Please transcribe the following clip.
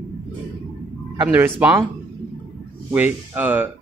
Have the response. We.